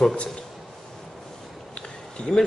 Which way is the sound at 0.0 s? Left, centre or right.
Left.